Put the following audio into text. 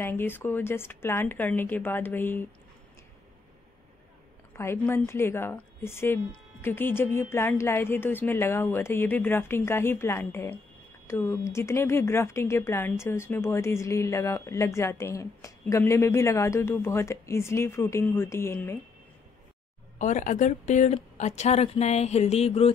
आएंगे। इसको just plant करने के बाद वही 5 मंथ लेगा इससे, क्योंकि जब ये प्लांट लाए थे तो इसमें लगा हुआ था। ये भी ग्राफ्टिंग का ही प्लांट है, तो जितने भी ग्राफ्टिंग के प्लांट्स हैं उसमें बहुत ईजिली लग जाते हैं। गमले में भी लगा दो तो बहुत ईजिली फ्रूटिंग होती है इनमें। और अगर पेड़ अच्छा रखना है, हेल्दी ग्रोथ।